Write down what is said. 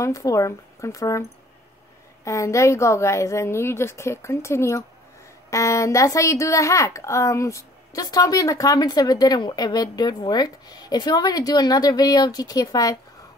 Confirm. And there you go, guys. And you just click continue. And that's how you do the hack. Just tell me in the comments if it did work. If you want me to do another video of GTA 5.